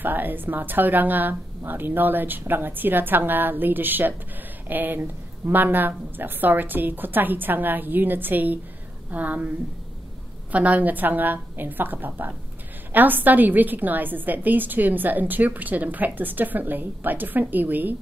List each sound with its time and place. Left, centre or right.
0.0 s a woman's voice: right
10.5 s a woman's voice: right